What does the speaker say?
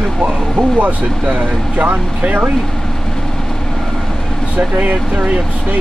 Who was it? John Kerry? Secretary of State?